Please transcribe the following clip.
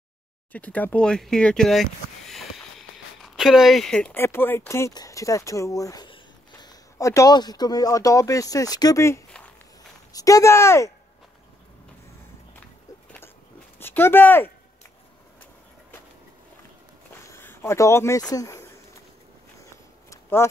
That boy here today. Today is April 18th, 2021. Our dog is gonna be our dog is Scooby. Scooby! Scooby! Our dog missing. Last